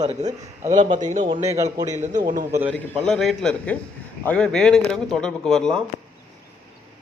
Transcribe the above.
இருக்குது. அதெல்லாம் பார்த்தீங்கன்னா 1.25 கோடியிலேருந்து 1.30 வரைக்கும் பல ரேட்டில் இருக்குது. ஆகவே வேணுங்கிறவங்க தொடர்புக்கு வரலாம்.